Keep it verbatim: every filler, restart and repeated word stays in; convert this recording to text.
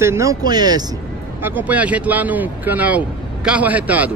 Você não conhece, acompanha a gente lá no canal Carro Arretado.